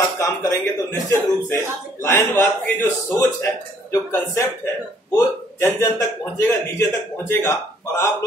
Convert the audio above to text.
काम करेंगे तो निश्चित रूप से लायनवाद की जो सोच है, जो कंसेप्ट है, वो जन जन तक पहुंचेगा, नीचे तक पहुंचेगा और आप।